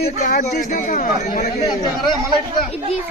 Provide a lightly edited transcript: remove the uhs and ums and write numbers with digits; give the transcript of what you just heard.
Cut చేసినాక.